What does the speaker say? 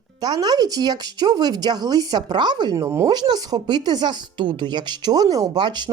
Та навіть якщо ви вдяглися правильно, можна схопити застуду, якщо необачно.